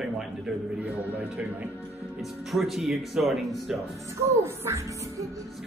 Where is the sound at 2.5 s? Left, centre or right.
Centre.